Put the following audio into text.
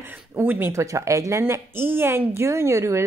Úgy, mintha egy lenne, ilyen gyönyörű.